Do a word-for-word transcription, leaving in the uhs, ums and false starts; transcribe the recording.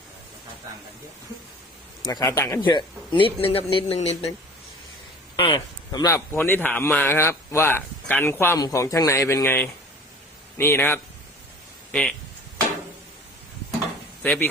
ราคาต่างกันเยอะ ราคาต่างกันเยอะ นิดนึงครับนิดนึงนิดนึง อ่ะสำหรับคนที่ถามมาครับ ว่าการคว่ำของช่างในเป็นไง นี่นะครับ นี่ เซฟ